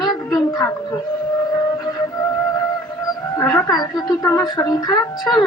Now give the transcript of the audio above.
দিন থাকবো। বাবা, কালকে কি তোমার শরীর খারাপ ছিল?